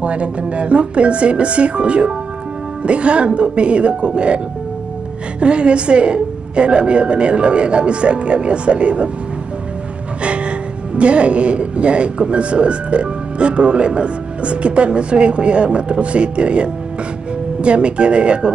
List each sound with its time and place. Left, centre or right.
0.0 s speech: right
5.4 s speech: right
10.2 s music: right
11.0 s speech: right